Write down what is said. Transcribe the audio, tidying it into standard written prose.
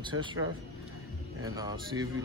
Test drive and see if you